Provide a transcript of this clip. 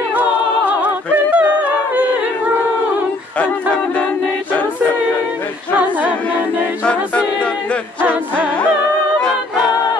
Prepare him room, and heaven and nature sing, and heaven and nature sing, and heaven.